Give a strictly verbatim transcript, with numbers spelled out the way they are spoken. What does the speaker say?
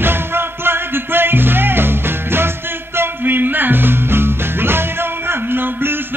Don't rock like a crazy, just a country man. Well, I don't have no blues.